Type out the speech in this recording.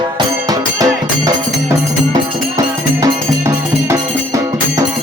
(no speech)